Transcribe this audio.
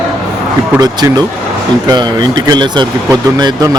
ఇప్పుడు వచ్చిండు. ఇంకా ఇంటికి వెళ్ళేసరికి పొద్దున్న ఇద్దాం.